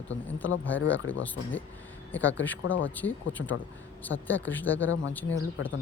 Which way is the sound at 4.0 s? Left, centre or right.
Centre.